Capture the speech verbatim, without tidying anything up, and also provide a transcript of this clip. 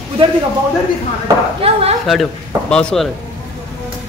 उधर दिखा, उधर दिखा। क्या हुआ? Shadow bouncer.